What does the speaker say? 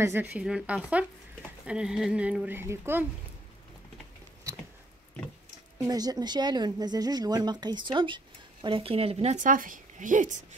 مازال فيه لون آخر، أنا هنا نوريه لكم. ماشي لون، مازال جوج لوان ما قيستهمش، ولكن البنات صافي عييت.